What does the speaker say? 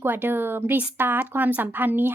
กว่าเดิม restart ความสัมพันธ์นี้